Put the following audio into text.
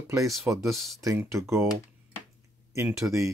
Place for this thing to go into the